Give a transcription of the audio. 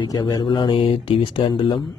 Available ആണ് ഈ TV സ്റ്റാൻഡെല്ലാം.